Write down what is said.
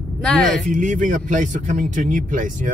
No. You know, if you're leaving a place or coming to a new place, you know,